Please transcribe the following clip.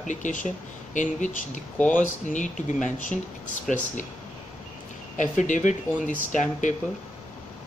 Application in which the cause need to be mentioned expressly. Affidavit on the stamp paper.